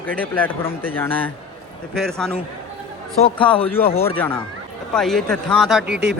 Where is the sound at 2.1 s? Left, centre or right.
Centre.